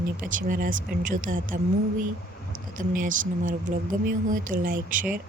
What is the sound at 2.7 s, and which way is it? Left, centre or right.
Speech, right.